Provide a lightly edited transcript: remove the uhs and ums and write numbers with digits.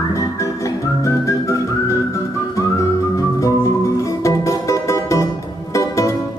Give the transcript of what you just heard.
(no speech)